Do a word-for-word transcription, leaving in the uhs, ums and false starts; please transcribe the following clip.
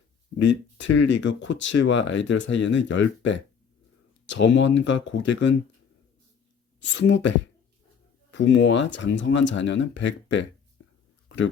리틀리그 코치와 아이들 사이에는 십 배, 점원과 고객은 스무 배, 부모와 장성한 자녀는 백 배. 그리고